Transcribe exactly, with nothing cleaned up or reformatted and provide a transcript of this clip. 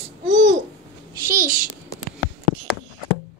Ooh, sheesh. Okay.